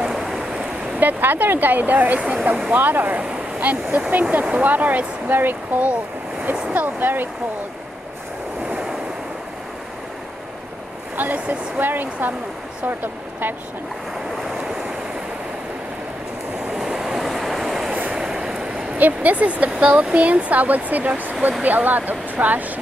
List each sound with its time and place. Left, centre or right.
0.0 s waves: centre
0.9 s speech: right
2.1 s speech: right
2.7 s speech: right
11.3 s speech: right
11.8 s speech: right
16.7 s vehicle: centre
18.9 s speech: right